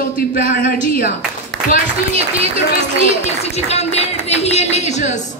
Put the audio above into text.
Zoti Behar Haxhia. Po ashtu një tjetër besëlidhje siç i ka nder dhe hije Lezhës.